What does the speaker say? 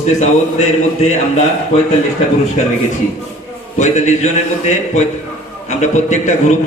সাউদের মধ্যে আমরা 45টা পুরস্কার রেখেছি। 45 জনের মধ্যে আমরা প্রত্যেকটা গ্রুপ।